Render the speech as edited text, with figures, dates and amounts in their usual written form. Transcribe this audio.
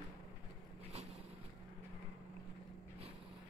(no speech)